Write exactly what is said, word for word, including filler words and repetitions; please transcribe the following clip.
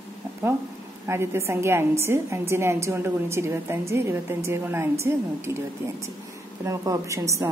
അപ്പോൾ ആദ്യത്തെ സംഖ്യ അഞ്ച്, അഞ്ചിനെ അഞ്ച് കൊണ്ട് ഗുണിച്ച് ഇരുപത്തഞ്ച്, ഇരുപത്തഞ്ച് ഗുണം അഞ്ച് നൂറ്റി ഇരുപത്തി അഞ്ച്. അപ്പോൾ നമുക്ക് ഓപ്ഷൻസ്.